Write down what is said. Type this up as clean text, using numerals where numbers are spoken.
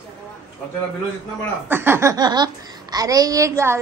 और तेरा ब्लाउज इतना बड़ा? अरे ये।